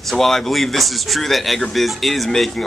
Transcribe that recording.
So while I believe this is true that AgriBiz is making